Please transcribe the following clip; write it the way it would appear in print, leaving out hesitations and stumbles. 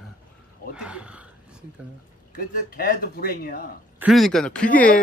어떻게? 그러니까요. 그래서 개도 불행이야. 그러니까요. 그게.